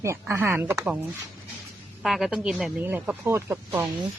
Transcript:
เนี่ยอาหารกระป๋อง ป้าก็ต้องกินแบบนี้แหละข้าวโพดกระป๋อง